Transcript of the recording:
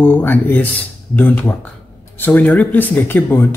and S don't work. So when you're replacing a keyboard,